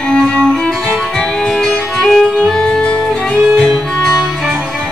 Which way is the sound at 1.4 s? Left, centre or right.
Centre.